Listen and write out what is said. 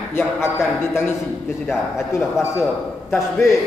Yang akan ditangisi kesedihan. Itulah bahasa tashbih.